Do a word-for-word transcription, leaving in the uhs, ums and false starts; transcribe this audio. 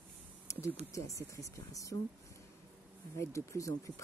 de goûter à cette respiration. Elle va être de plus en plus